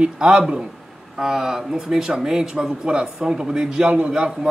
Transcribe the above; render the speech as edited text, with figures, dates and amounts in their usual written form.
Abram não somente a mente, mas o coração para poder dialogar com